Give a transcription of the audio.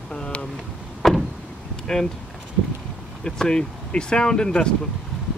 And it's a sound investment.